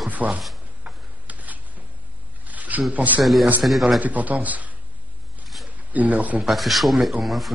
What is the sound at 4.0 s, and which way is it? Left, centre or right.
Speech, right.